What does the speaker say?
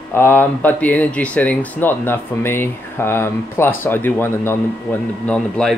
But the energy settings not enough for me. Plus, I do want a non-ablative.